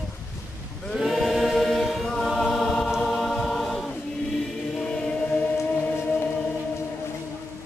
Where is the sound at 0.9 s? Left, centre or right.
Centre.